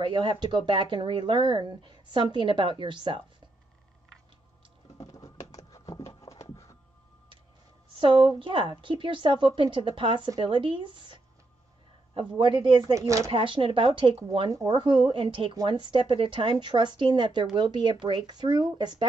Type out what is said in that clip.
You'll have to go back and relearn something about yourself. So yeah, keep yourself open to the possibilities of what it is that you are passionate about. Take one or who and take one step at a time, trusting that there will be a breakthrough, especially.